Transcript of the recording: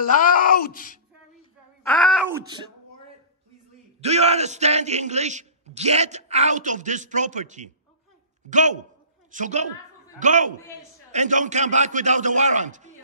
Out! Out! Do you understand English? Get out of this property. Go. So go. Go. And don't come back without a warrant.